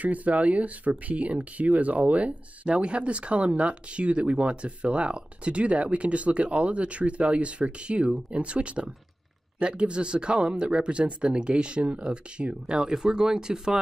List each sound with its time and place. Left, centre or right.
0.0 s speech: right; by 13.7 s centre